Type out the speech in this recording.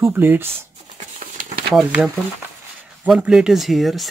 Two plates, for example, one plate is here.